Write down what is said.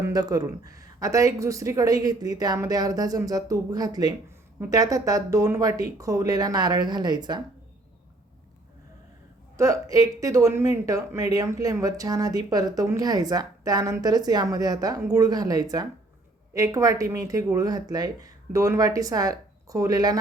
बंद करून. आता एक दुसरी कढई घेतली, त्यामध्ये अर्धा चमचा तूप घातले. त्यात आता 2 वाटी खोवलेला नारळ घालायचा. तर 1 ते 2 मिनटं मीडियम फ्लेमवर छान आधी परतवून घ्यायचा. त्यानंतरच यामध्ये आता गूळ घालायचा. 1 वाटी मी इथे गूळ घातला आहे. 2 वाटी खोवलेला.